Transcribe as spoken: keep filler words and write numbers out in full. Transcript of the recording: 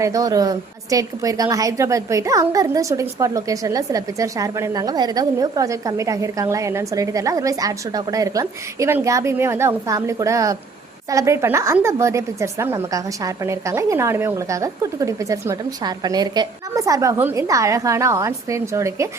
ஏதோ ஒரு ஸ்டேட்க்கு போயிருக்காங்க. ஹைதராபாத் போயிட்டு அங்கேருந்து ஷூட்டிங் ஸ்பாட் லொகேஷனில் சில பிக்சர் ஷேர் பண்ணியிருந்தாங்க. வேறு ஏதாவது new project commit ஆகியிருக்காங்களா என்னன்னு சொல்லிட்டு தெரியல. அதர்வைஸ் ஆட் ஷூட்டாக கூட இருக்கலாம். ஈவன் கேபியுமே வந்து அவங்க ஃபேமிலி கூட செலிப்ரேட் பண்ண அந்த பர்த்டே பிக்சர்ஸ்லாம் நமக்காக ஷேர் பண்ணியிருக்காங்க. இங்கே நானுமே உங்களுக்காக குட்டி குட்டி பிக்சர்ஸ் மட்டும் ஷேர் பண்ணியிருக்கேன். நம்ம சார்பாகவும் இந்த அழகான ஆன் ஸ்க்ரீன் ஜோடிக்கு.